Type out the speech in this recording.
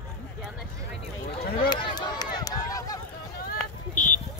Turn it up.